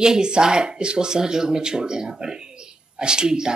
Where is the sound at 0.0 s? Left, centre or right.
Centre.